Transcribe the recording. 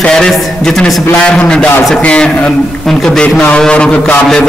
फहरिस्त, जितने सप्लायर हमने डाल सके उनको देखना हो और उनके काबिल।